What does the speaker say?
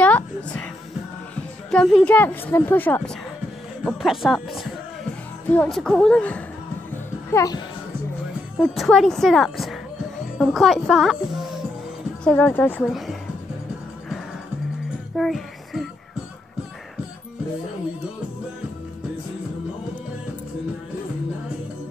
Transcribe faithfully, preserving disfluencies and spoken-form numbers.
Ups, jumping jacks, then push-ups, or press-ups, if you want to call them. Okay, so twenty sit-ups. I'm quite fat, so don't judge me. Three, two.